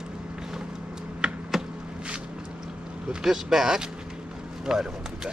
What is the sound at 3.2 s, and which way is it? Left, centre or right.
Speech, centre.